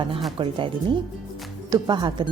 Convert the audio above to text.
ಹಾಕ್ಕೊಳ್ತಾ ಇದ್ದೀನಿ. ತುಪ್ಪ ಹಾಕಿದ.